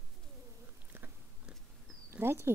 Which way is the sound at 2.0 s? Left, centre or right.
Right.